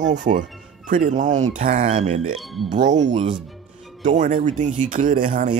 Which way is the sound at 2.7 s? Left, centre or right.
Right.